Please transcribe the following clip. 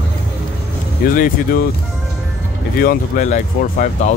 Usually if you want to play like 4,000 or 5,000.